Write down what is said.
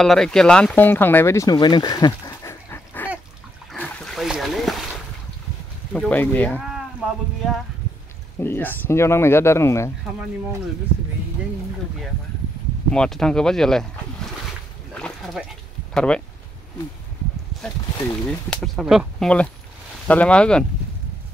Colour एखे लानथं थांनाय बायदिसो नुबाय नोंखौ। उपाय गैयालै। उपाय गैया। माबो गैया। हिनजाव नांनाय जादों आरो नोंना। खामानि मावनो गोसो गैयि जायो हिनजाव गैयाबा। माथो थांखो बाजैयालाय? खारबाय। खारबाय। होमबालाय दालाय मा होगोन?